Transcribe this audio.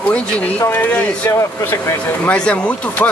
O engine Então ele é uma consequência. Mas é muito fácil.